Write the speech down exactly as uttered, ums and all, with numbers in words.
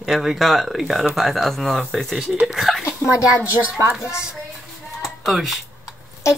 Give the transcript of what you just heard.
Yeah, we got we got a five thousand dollar PlayStation gift card. My dad just bought this. Oh sh. It